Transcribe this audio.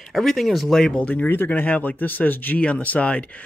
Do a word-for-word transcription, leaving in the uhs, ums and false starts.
Everything is labeled, and you're either gonna have, like this says G on the side.